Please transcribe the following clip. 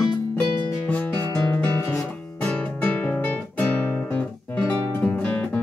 (no speech)